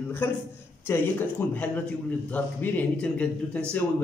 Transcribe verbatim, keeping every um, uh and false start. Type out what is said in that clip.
الخلف حتى هي كتكون بحال تيولي الظهر كبير، يعني تنقادو تنساويو.